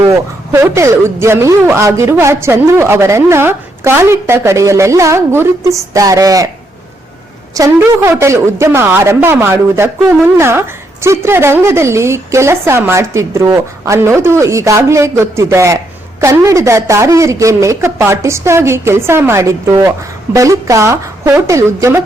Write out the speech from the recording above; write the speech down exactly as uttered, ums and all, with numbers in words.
Hotel ಉದ್ಯಮಿಯೂ ಆಗಿರುವ ಚಂದ್ರು ಅವರನ್ನ ಕಾಲಿಟ್ಟ ಕಡೆಯಲ್ಲೆಲ್ಲ ಗುರುತಿಸುತ್ತಾರೆ. ಚಂದ್ರು ಹೋಟೆಲ್ ಉದ್ಯಮ ಆರಂಭ ಮಾಡುವುದಕ್ಕೂ ಮುನ್ನ ಚಿತ್ರರಂಗದಲ್ಲಿ ಕೆಲಸ ಮಾಡ್ತಿದ್ರು ಅನ್ನೋದು ಈಗಾಗಲೇ ಗೊತ್ತಿದೆ. ಕನ್ನಡದ ತಾರೆಯರಿಗೆ ಮೇಕಪ್ ಆರ್ಟಿಸ್ಟ್ ಆಗಿ ಕೆಲಸ ಮಾಡಿದ್ರು. ಬಳಿಕ ಹೋಟೆಲ್ ಉದ್ಯಮ.